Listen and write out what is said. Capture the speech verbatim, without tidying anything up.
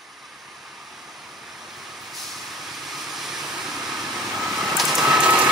(no speech)